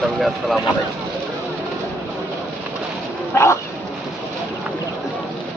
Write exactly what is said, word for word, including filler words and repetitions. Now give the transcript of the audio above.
আসসালামু আলাইকুম।